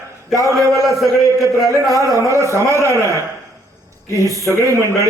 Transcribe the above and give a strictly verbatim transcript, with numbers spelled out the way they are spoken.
गाव लेवलला सगळे एकत्र आले ना. आज आम्हाला समाधान आहे की ही सगळी मंडळी.